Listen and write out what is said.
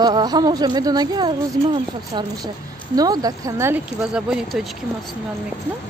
Ҳама уже медонад, ки ҳар рӯзи ма ҳам хел сар мешавад. Но дар канале, ки ба забони тоҷикӣ ма снимать мекунам.